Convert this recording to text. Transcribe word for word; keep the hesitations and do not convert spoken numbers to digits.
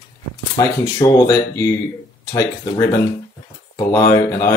Making sure that you take the ribbon below and over.